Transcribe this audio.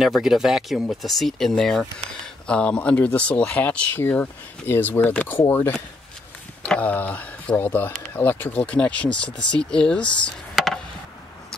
Never get a vacuum with the seat in there. Under this little hatch here is where the cord for all the electrical connections to the seat is.